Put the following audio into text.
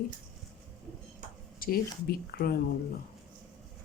বিক্রয় মূল্য।